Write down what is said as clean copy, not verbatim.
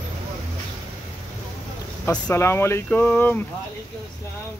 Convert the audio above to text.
अस्सलाम वालेकुम। वालेकुम।